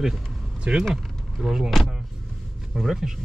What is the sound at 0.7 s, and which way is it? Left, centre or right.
Speech, right.